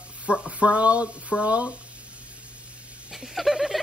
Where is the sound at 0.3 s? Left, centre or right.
Right.